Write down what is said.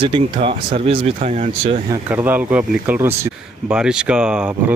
Visiting था, service भी था यहाँ से। यहाँ करदाल को अब निकल रहा हूँ, बारिश का भरोसा।